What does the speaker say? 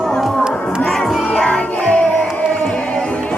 Надія є.